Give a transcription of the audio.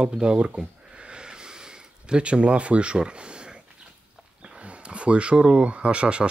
Alb, dar oricum. Trecem la foișor. Foișorul, așa și